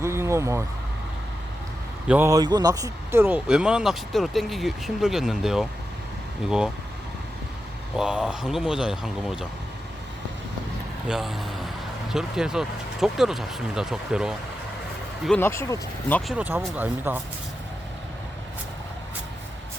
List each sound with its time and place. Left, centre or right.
0.0 s vehicle: centre
2.0 s speech: centre
7.9 s speech: centre
11.1 s speech: centre
16.3 s speech: centre